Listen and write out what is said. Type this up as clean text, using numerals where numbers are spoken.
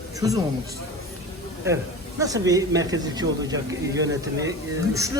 Çözüm olmak istiyoruz. Evet. Nasıl bir merkez ilçe olacak yönetimi? Güçlü.